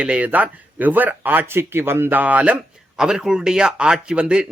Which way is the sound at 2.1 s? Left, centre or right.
Right.